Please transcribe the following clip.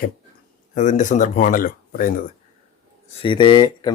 അതിന്റെ സന്ദർഭമാണല്ലോ പറയുന്നത്. സീതയെ.